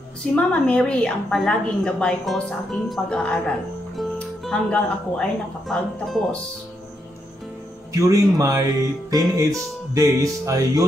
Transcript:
Si Mama Mary ang palaging gabay ko sa aking pag-aaral hanggang ako ay nakapagtapos. During my teenage days, I used